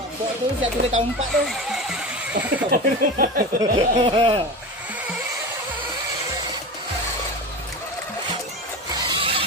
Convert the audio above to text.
Pok tu siap tulis tahun 4 tu.